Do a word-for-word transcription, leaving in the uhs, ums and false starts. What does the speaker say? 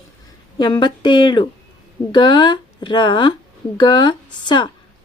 ಎಂಬತ್ತೇಳು. ಗ ರ ಗ ಸ.